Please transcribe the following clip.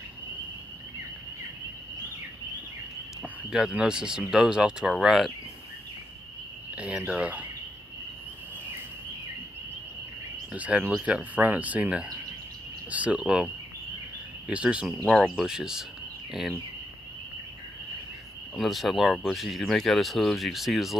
Got to notice some does off to our right, and just having a look out in front and seen the, well, yes, there's some laurel bushes, and on the other side of laurel bushes, you can make out his hooves. You can see his